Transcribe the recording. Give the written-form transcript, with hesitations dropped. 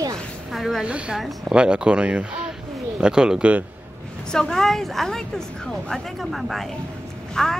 How do I look, guys? I like that coat on you. That coat look good. So guys, I like this coat. I think I might buy it. I